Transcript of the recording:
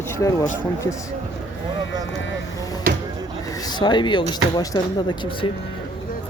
Keçiler var son kez. Sahibi yok işte, başlarında da kimse yok.